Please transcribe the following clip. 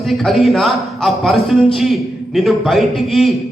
కలిగిన ఆ పరిస్థితి నుంచి నిన్ను బయటికి.